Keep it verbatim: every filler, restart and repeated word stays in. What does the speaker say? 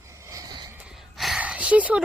시소를.